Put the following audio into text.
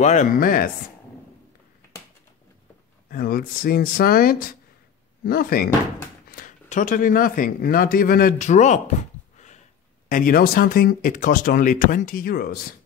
What a mess. And let's see inside. Nothing. Totally nothing. Not even a drop. And you know something? It cost only 20 euros.